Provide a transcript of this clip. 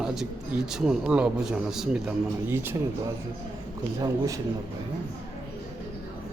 아직 2층은 올라가 보지 않았습니다만 2층에도 아주 근사한 곳이 있나 봐요.